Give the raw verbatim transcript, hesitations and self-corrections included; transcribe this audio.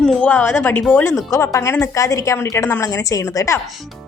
Move ആവാതെ വടി പോലെ നിൽക്കും. അപ്പം അങ്ങനെ നിൽക്കാതിരിക്കാൻ വേണ്ടിയിട്ടാണ് നമ്മളങ്ങനെ ചെയ്യുന്നത് കേട്ടോ.